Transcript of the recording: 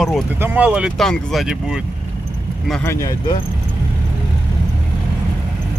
Повороты. Да мало ли танк сзади будет нагонять, да?